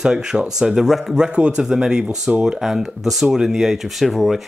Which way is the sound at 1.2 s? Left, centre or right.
Centre.